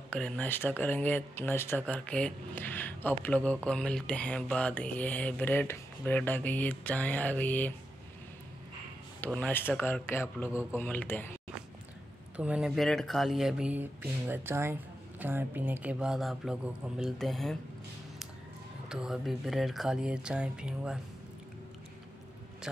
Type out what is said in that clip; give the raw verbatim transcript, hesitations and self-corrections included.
करें, नाश्ता करेंगे। नाश्ता करके आप लोगों को मिलते हैं बाद। ये है ब्रेड, ब्रेड आ गई है, चाय आ गई है। तो नाश्ता करके आप लोगों को मिलते हैं। तो मैंने ब्रेड खा लिया, अभी पीऊँगा चाय। चाय पीने के बाद आप लोगों को मिलते हैं। तो अभी ब्रेड खा लिए, चाय पीऊँगा।